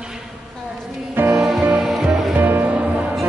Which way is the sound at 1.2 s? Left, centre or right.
Right.